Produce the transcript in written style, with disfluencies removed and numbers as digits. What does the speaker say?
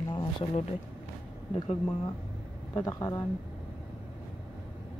Na sulod eh. Daghang mga patakaran.